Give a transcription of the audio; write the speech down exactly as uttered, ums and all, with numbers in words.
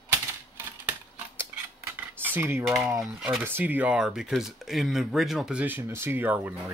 C D ROM or the C D R, because in the original position the C D R wouldn't read.